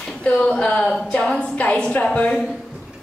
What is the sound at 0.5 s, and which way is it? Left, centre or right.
A woman's voice, centre.